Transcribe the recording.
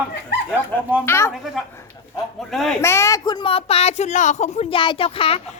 เดี๋ยวพอมอมเหล้าเนี่ยก็จะออกหมดเลย แม่คุณหมอปลาชุดหล่อของคุณยายเจ้าคะ